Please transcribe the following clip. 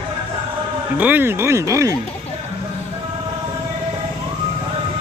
Bun, bun, bun.